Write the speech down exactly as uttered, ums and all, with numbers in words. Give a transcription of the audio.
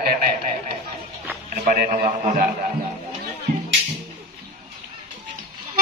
Kene anu bade nunggang kuda.